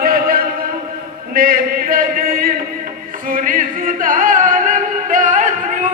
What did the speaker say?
ನೇತ್ರದಿ ಸುರಿಸುತ್ತಾನಂದಾಶ್ರು.